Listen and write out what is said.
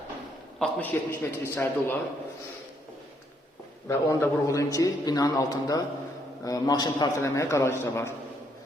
60-70 metr içəridə olar. Və onu da vurğulayım ki, binanın altında maşın park eləməyə qaraj da var.